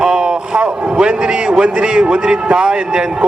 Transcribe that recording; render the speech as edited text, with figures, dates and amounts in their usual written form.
When did he die and then go?